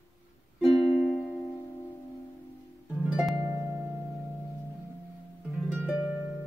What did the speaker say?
(no speech)